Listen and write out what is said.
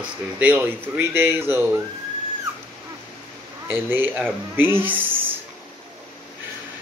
They only 3 days old, and they are beasts.